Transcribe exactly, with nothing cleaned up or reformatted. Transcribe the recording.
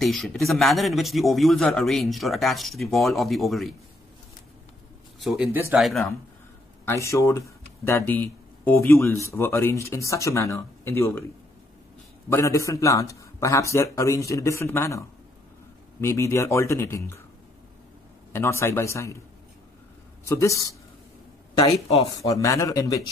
It is a manner in which the ovules are arranged or attached to the wall of the ovary. So in this diagram, I showed that the ovules were arranged in such a manner in the ovary. But in a different plant, perhaps they are arranged in a different manner. Maybe they are alternating and not side by side. So this type of or manner in which